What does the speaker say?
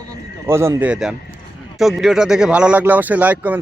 ওজন দিয়ে দেন। তো ভিডিওটা দেখে ভালো লাগলে অবশ্যই লাইক, কমেন্ট।